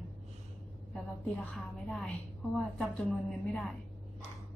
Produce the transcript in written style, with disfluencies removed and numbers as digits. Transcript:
แต่เราตีราคาไม่ได้ เพราะว่าจำจำนวนเงินไม่ได้